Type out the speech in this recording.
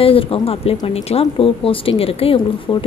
இருக்கவங்க அப்ளை பண்ணிக்கலாம். 2 போஸ்டிங் இருக்குது. உங்களுக்கு 4.